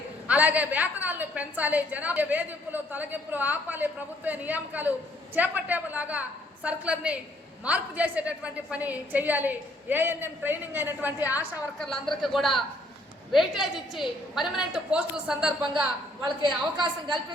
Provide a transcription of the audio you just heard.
అలాగే వేతనాలను పెంచాలి, జనాభా వేధింపులు తొలగింపులు ఆపాలి, ప్రభుత్వ నియామకాలు చేపట్టేలాగా సర్క్యులర్ని మార్పు చేసేటటువంటి పని చేయాలి. ఏఎన్ఎం ట్రైనింగ్ అయినటువంటి ఆశా వర్కర్లందరికీ కూడా వెయిటేజ్ ఇచ్చి పర్మనెంట్ పోస్టుల సందర్భంగా వాళ్ళకి అవకాశం కల్పించాలి.